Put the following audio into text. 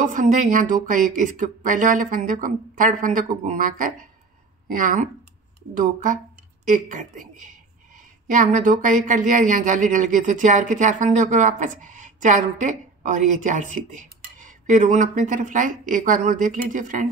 दो फंदे यहाँ 2 का 1, इसके पहले वाले फंदे को हम थर्ड फंदे को घुमाकर यहाँ हम 2 का 1 कर देंगे। यहाँ हमने 2 का 1 कर लिया, यहाँ जाली डल गई तो 4 के 4 फंदे हो गए वापस, 4 उल्टे और ये 4 सीधे। फिर ऊन अपनी तरफ लाई, एक बार और देख लीजिए फ्रेंड।